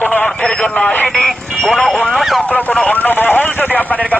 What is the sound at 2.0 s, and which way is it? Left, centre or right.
Speech, centre.